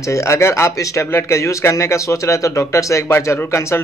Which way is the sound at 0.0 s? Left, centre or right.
Left.